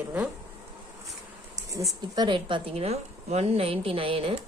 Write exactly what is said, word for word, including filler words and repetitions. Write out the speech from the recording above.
இந்த slipper rate பார்த்தீங்கன்னா one ninety nine.